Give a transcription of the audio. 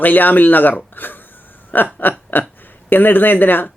ഇലാമിൽ നഗർ എന്നിടുന്ന എന്തിനാ?